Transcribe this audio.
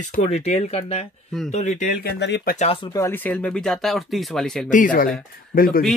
इसको रिटेल करना है तो रिटेल के अंदर ये 50 रुपए वाली सेल में भी जाता है और 30 वाली सेल में भी जाता है। बिल्कुल।